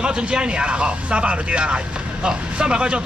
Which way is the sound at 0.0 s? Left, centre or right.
Right.